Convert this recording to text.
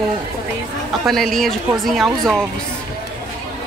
A panelinha de cozinhar os ovos.